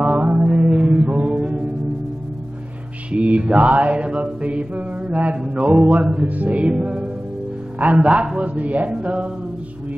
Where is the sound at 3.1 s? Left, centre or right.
Right.